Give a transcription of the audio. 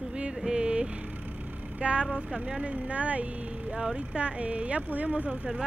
Subir carros, camiones, nada, y ahorita ya pudimos observar.